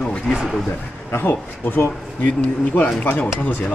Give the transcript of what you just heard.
我第一次，对不对？然后我说你过来，你发现我穿错鞋了。